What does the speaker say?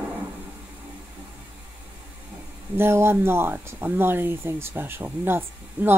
No, I'm not. I'm not anything special. Not